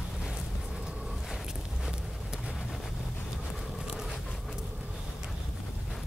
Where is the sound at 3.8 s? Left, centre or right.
Centre.